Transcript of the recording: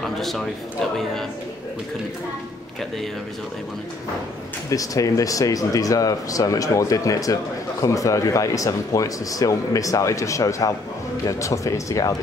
I'm just sorry that we couldn't get the result they wanted. This team this season deserved so much more, didn't it, to come third with 87 points and still miss out. It just shows how tough it is to get out of.